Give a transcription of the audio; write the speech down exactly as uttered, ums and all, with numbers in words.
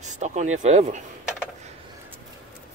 Stuck on here forever.